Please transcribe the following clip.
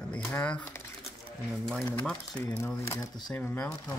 And the half, and then line them up so you know that you got the same amount.